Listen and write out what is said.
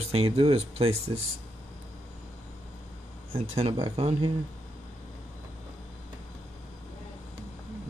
First thing you do is place this antenna back on here.